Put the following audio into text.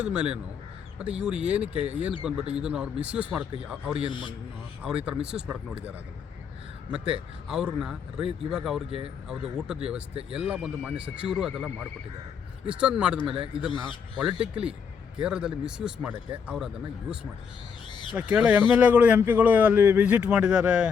ಮೇಲೇನು ಮತ್ತು ಇವ್ರು ಏನಕ್ಕೆ ಬಂದ್ಬಿಟ್ಟು ಇದನ್ನು ಅವ್ರು ಮಿಸ್ಯೂಸ್ ಮಾಡೋಕ್ಕೆ, ಅವ್ರು ಈ ಥರ ಮಿಸ್ಯೂಸ್ ಮಾಡೋಕ್ಕೆ ನೋಡಿದ್ದಾರೆ ಅದನ್ನು. ಮತ್ತು ಅವ್ರನ್ನ ಇವಾಗ ಅವ್ರಿಗೆ ಅವ್ರದ್ದು ಊಟದ ವ್ಯವಸ್ಥೆ ಎಲ್ಲ ಬಂದು ಮಾನ್ಯ ಸಚಿವರು ಅದೆಲ್ಲ ಮಾಡಿಕೊಟ್ಟಿದ್ದಾರೆ. ಇಷ್ಟೊಂದು ಮಾಡಿದ ಮೇಲೆ ಇದನ್ನು ಪೊಲಿಟಿಕಲಿ ಕೇರಳದಲ್ಲಿ ಮಿಸ್ಯೂಸ್ ಮಾಡೋಕ್ಕೆ ಅವರು ಅದನ್ನು ಯೂಸ್ ಮಾಡಿದ್ದಾರೆ. ಕೇರಳ MLAಗಳು, MPಗಳು ಅಲ್ಲಿ ವಿಸಿಟ್ ಮಾಡಿದ್ದಾರೆ.